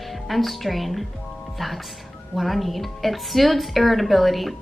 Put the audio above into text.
and strain. That's what I need. It soothes irritability.